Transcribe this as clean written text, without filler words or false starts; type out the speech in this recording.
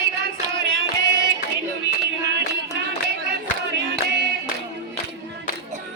گھر سوہریاں دے، تینوں ویر نہ اڈیکاں گے گھر سوہریاں دے۔